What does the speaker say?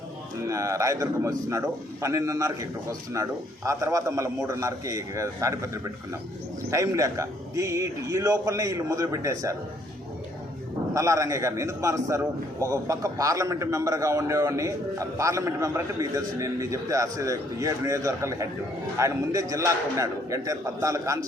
రాయదుర్గం వస్తున్నాడు, 12:30కి ఇక్కడికి వస్తున్నాడు. ఆ తర్వాత మళ్ళీ 3:30కి తాడిపత్రి పెట్టుకున్నాం. టైం లేక ఈ లోపలనే వీళ్ళు మొదలు పెట్టేశారు. తల్లారంగయ్య గారిని ఎందుకు మారుస్తారు? ఒక పక్క పార్లమెంటు మెంబర్గా ఉండేవాడిని, పార్లమెంట్ మెంబర్ అంటే మీకు తెలుసు, నేను మీకు చెప్తే అసలు 7 నియోజకవర్గాల హెడ్. ఆయన ముందే జిల్లాకు ఉన్నాడు. ఎన్టీఆర్ 14.